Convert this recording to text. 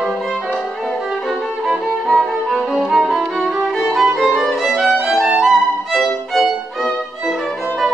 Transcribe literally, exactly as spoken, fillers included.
(no speech)